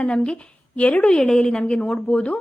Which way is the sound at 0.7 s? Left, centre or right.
Left.